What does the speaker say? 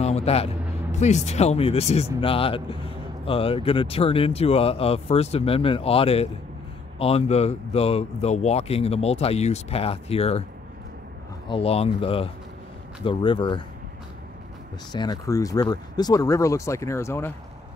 On with that. Please tell me this is not going to turn into a First Amendment audit on the walking, the multi-use path here along the river, the Santa Cruz River. This is what a river looks like in Arizona.